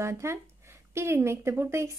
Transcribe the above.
Zaten bir ilmek de burada eksik.